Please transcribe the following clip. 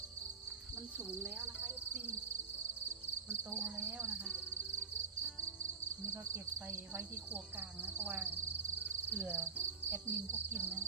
มันสูงแล้วนะคะ FC มันโตแล้วนะคะ อันนี้ก็เก็บไปไว้ที่ครัวกลางนะ เพราะว่า เผื่อแอดมินเขากินนะ